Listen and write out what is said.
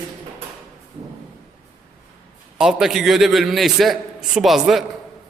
Alttaki gövde bölümüne ise su bazlı.